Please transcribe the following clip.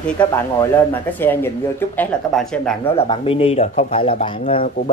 Khi các bạn ngồi lên mà cái xe nhìn vô chút S là các bạn xem bạn đó là bạn mini rồi, không phải là bạn của.